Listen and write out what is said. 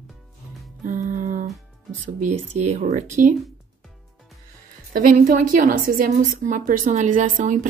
Vou subir esse erro aqui. Tá vendo? Então, aqui, ó, nós fizemos uma personalização em